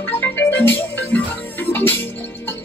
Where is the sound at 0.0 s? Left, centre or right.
Left.